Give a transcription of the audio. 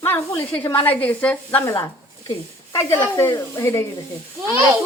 মানে পুলিশ এসে মানাই দিয়ে গেছে, ঝামেলা কি কাজে লাগছে, হেডে গেছে।